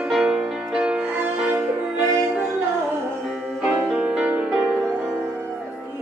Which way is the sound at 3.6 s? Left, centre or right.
Centre.